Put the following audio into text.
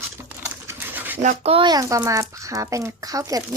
แล้วก็อย่างต่อมาค่ะเป็นข้าวเกรียบ